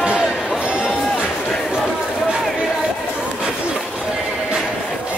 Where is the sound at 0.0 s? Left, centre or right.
Right.